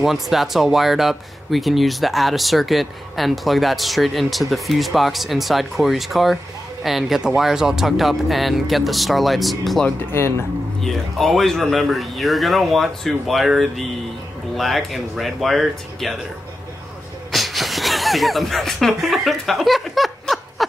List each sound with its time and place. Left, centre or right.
0.0 s speech: centre
17.3 s speech: centre